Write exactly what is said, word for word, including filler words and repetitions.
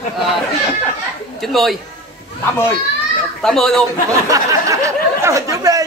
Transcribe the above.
À, chín mươi, tám mươi, tám mươi luôn. Sao hình chút đi.